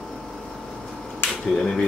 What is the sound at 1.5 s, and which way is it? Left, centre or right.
Speech, centre.